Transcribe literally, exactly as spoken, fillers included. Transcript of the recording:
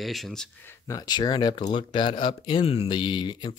Not sure. I'd have to look that up in the